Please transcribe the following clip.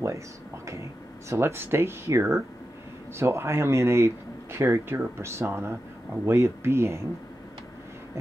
Ways. Okay, so let's stay here. So I am in a character or persona or way of being.